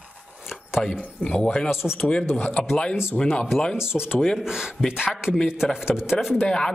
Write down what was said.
طيب هو هنا software appliance وهنا appliance software بيتحكم من ال traffic. طب ال traffic ده هيعدي.